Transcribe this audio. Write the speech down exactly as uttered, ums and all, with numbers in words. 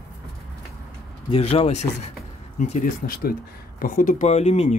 Держалась. Интересно, что это? Походу по алюминию.